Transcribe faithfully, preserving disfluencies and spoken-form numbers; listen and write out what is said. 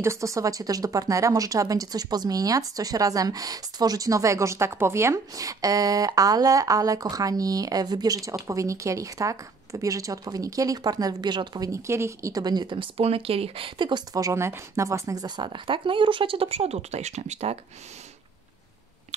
Dostosować się też do partnera. Może trzeba będzie coś pozmieniać, coś razem stworzyć nowego, że tak powiem, ale, ale kochani, wybierzecie odpowiedni kielich, tak? Wybierzecie odpowiedni kielich, partner wybierze odpowiedni kielich i to będzie ten wspólny kielich, tylko stworzony na własnych zasadach, tak? No i ruszacie do przodu tutaj z czymś, tak?